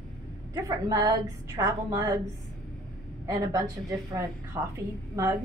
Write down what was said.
Different mugs, travel mugs, and a bunch of different coffee mugs.